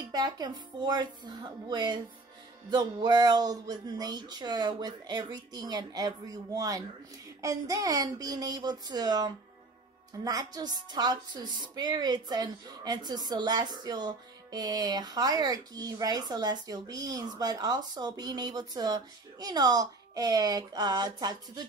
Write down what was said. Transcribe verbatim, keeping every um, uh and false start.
Back and forth with the world, with nature, with everything and everyone. And then being able to not just talk to spirits and, and to celestial uh, hierarchy, right? Celestial beings, but also being able to, you know, uh, uh, talk to the